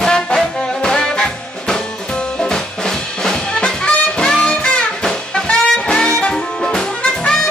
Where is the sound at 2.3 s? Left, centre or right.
Centre.